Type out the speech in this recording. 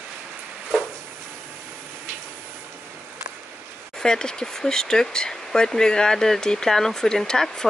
Fertig gefrühstückt, wollten wir gerade die Planung für den Tag